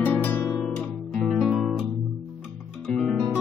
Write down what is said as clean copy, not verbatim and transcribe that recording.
(no speech)